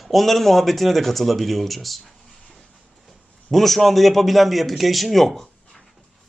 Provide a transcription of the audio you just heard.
Onların muhabbetine de katılabiliyor olacağız. Bunu şu anda yapabilen bir application yok.